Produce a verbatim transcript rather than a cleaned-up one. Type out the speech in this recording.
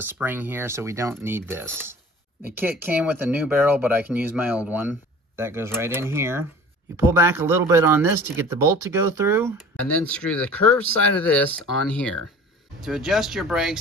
Spring here, so we don't need this. The kit came with a new barrel, but I can use my old one. That goes right in here. You pull back a little bit on this to get the bolt to go through, and then screw the curved side of this on here. To adjust your brakes,